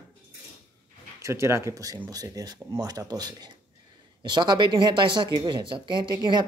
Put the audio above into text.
Deixa eu tirar aqui por cima pra vocês verem, mostrar pra vocês. Eu só acabei de inventar isso aqui, viu, gente? Sabe porque a gente tem que inventar.